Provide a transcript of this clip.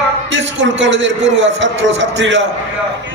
School কলেজের পড়ুয়া ছাত্র ছাত্রীরা।